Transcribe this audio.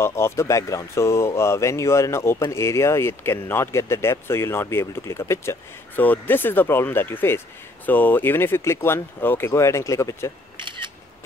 of the background. So when you are in an open area, it cannot get the depth, so you'll not be able to click a picture. So this is the problem that you face. So even if you click one, okay, go ahead and click a picture.